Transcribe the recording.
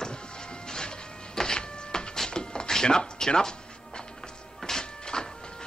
Chin up, chin up.